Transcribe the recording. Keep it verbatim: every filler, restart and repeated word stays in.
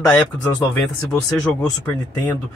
Da época dos anos noventa, se você jogou Super Nintendo,